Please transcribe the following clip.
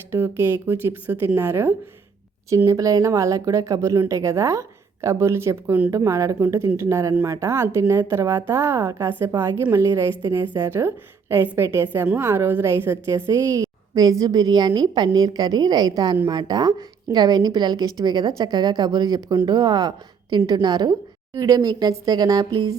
First cake, chips తిన్నారు. చిన్నపిల్లలైనా వాళ్ళకు కూడా కబుర్లు ఉంటాయి కదా, కబుర్లు చెప్పుకుంటూ మాట్లాడుకుంటూ తింటున్నారనమాట. అది తిన్న తర్వాత కాసేపు ఆగి మళ్ళీ రైస్ తినేసారు. రైస్ పెట్టేసాము. ఆ రోజు రైస్ వచ్చేసి వెజ్ బిర్యానీ, పన్నీర్ కర్రీ, రైతా అనమాట. ఇంకా అవన్నీ పిల్లలకి ఇష్టమే కదా, చక్కగా కబుర్లు చెప్పుకుంటూ తింటున్నారు. వీడియో మీకు నచ్చితే కనుక ప్లీజ్.